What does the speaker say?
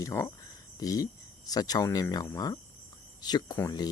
တော့ဒီ16နှစ်မြောက်မှာ8ခွန်4။